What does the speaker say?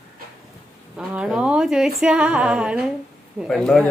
ആണോ ചോദിച്ചാ ആണ്. പെണ്ണോ?